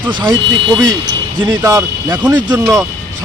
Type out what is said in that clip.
সাহিত্যিক কবি, যিনি তার লেখনির জন্য।